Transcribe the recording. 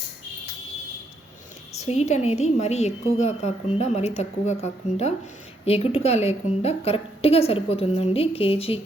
Sweet అనేది మరీ ఎక్కువగా కాకుండా మరీ తక్కువగా కాకుండా ఎగుటుగా లేకుండా కరెక్ట్గా సరిపోతుందండి. కేజీకి.